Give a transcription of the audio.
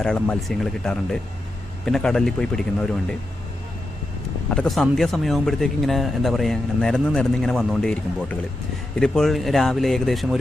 ധാരാളം മത്സ്യങ്ങൾ കിട്ടാറുണ്ട്. പിന്നെ കടലിൽ പോയി പിടിക്കുന്നവരുമുണ്ട്. അതൊക്കെ സന്ധ്യാസമയമാകുമ്പോഴത്തേക്ക് ഇങ്ങനെ എന്താ പറയുക, ഇങ്ങനെ നിരന്ന് നിരന്നിങ്ങനെ വന്നുകൊണ്ടേയിരിക്കും ബോട്ടുകൾ. ഇതിപ്പോൾ രാവിലെ ഏകദേശം ഒരു